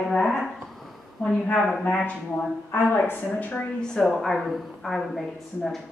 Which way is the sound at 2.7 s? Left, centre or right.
Left.